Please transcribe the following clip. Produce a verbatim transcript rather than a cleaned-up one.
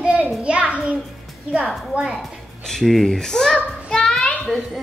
Then, yeah, he, he got wet. Jeez. Look, guys. This is